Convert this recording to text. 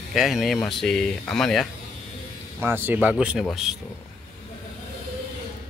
Oke, ini masih aman ya, masih bagus nih bos tuh.